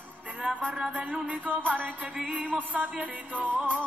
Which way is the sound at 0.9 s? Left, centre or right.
Right.